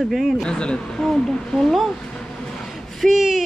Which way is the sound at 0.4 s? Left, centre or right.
Left.